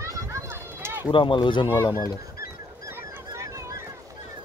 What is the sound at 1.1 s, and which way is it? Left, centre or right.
Speech, left.